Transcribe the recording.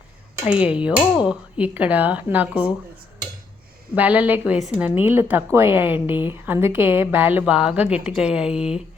అయ్యయ్యో, ఇక్కడ నాకు బ్యాళ్ళలోకి వేసిన నీళ్లు తక్కువ అయ్యాయండి. అందుకే బ్యాళ్ళు బాగా గట్టిగా అయ్యాయి.